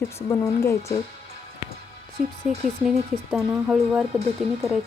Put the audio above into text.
Chips बनवून घ्यायचे. Chips हे खिसणीने खिसताना हळूवार पद्धतीने करायचे.